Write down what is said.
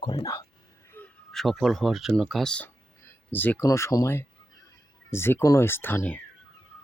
করে না। সফল হওয়ার জন্য কাজ যে কোনো সময়, যে কোনো স্থানে।